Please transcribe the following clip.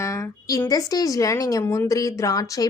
இந்த ஸ்டேஜில் நீங்கள் முந்திரி, திராட்சை,